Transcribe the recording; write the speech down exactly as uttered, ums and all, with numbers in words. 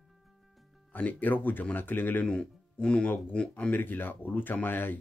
Ani Europe jamana kelen kelenninw minnu ka gun Ameriki la, olu caman y'a ye.